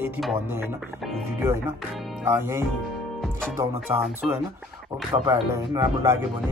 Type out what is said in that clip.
यति भन्दै होइन, भिडियो होइन यहीँ सिद्धाउन चाहन्छु होइन। तपाईँहरूलाई होइन राम्रो लाग्यो भने।